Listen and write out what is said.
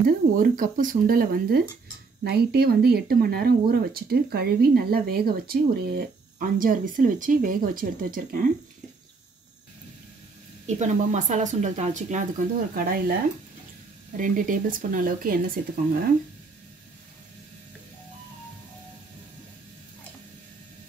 வந்து ஒரு கப்பு சுண்டலை வந்து நைட்டே வந்து 8 மணி நேரம் ஊற வச்சுட்டு கழுவி நல்லா வேக வச்சு ஒரு 5-6 விசில் வச்சு வேக வச்சு எடுத்து வச்சுருக்கேன். இப்போ நம்ம மசாலா சுண்டல் தாளிச்சிக்கலாம். அதுக்கு வந்து ஒரு கடாயில் 2 டேபிள் ஸ்பூன் அளவுக்கு எண்ணெய் சேர்த்துக்கோங்க.